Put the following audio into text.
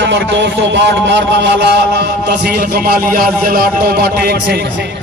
نمبر 262، مارداں والا، تحصیل کمالیہ، ضلع ٹوبہ ٹیک سنگھ۔